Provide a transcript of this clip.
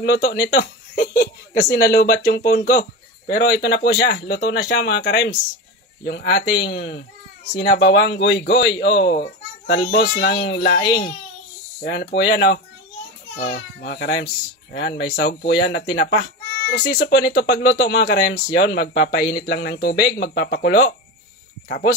Luto nito. Kasi nalubat yung phone ko. Pero ito na po siya. Luto na siya mga karems. Yung ating sinabawang goy-goy o talbos ng laing. Ayan po yan oh. Oh, mga karems. Ayan, may sahog po yan na tinapa. Proseso po nito pagluto mga karems, yon, magpapainit lang ng tubig, magpapakulo. Tapos